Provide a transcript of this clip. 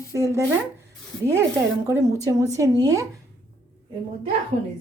তেল দেবেন, দিয়ে এটা এরকম করে মুছে মুছে নিয়ে এর মধ্যে এখন।